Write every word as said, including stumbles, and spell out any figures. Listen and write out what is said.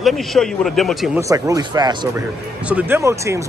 Let me show you what a demo team looks like really fast over here. So the demo teams,